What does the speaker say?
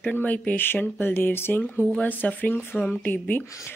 My patient Baldev Singh, who was suffering from TB.